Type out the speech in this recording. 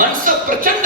माणसं प्रचंड.